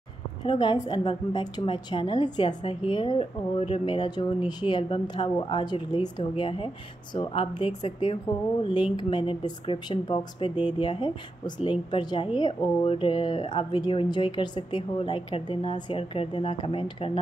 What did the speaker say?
Hello guys and welcome back to my channel, it's Yasa here. और मेरा जो Nishi album था वो आज रिलीज़ हो गया है। सो आप देख सकते हो, लिंक मैंने डिस्क्रिप्शन बॉक्स पे दे दिया है, उस लिंक पर जाइए और आप वीडियो एंजॉय कर सकते हो। लाइक कर देना, शेयर कर देना, कमेंट करना।